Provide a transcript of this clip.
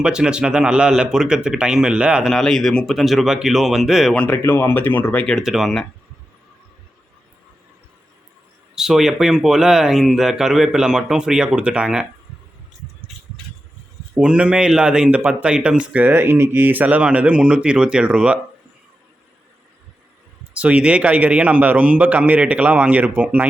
சின்ன சின்னதாக நல்லா இல்லை, பொறுக்கிறதுக்கு டைம் இல்லை. அதனால் இது 35 ரூபாய் கிலோ வந்து 1.5 கிலோ 53 ரூபாய்க்கு எடுத்துகிட்டு வந்தேன். ஸோ எப்பயும் போல் இந்த கருவேப்பிலை மட்டும் ஃப்ரீயாக கொடுத்துட்டாங்க. ஒன்றுமே இல்லாத இந்த 10 ஐட்டம்ஸ்க்கு இன்றைக்கி செலவானது 327 ரூபா. ஸோ இதே காய்கறியை நம்ம ரொம்ப கம்மி ரேட்டுக்கெல்லாம் வாங்கியிருப்போம்.